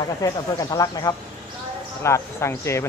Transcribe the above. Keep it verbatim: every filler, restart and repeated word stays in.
เกษตรอำเภอกันทรลักษ์นะครับ ตลาดสังเจ